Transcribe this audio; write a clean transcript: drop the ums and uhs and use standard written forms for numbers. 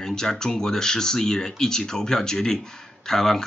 人加中国的14亿人一起投票决定台湾。